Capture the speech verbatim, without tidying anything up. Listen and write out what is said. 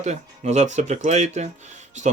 Назад все приклеїти.